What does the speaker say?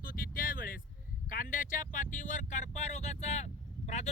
होती त्यावेळेस कांद्याच्या पातीवर करपा रोगाचा.